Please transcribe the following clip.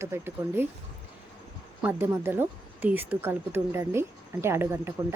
పెట్టుకోండి. మధ్య మధ్యలో తీస్తూ కలుపుతూ ఉండండి, అంటే అడుగంటకుండా.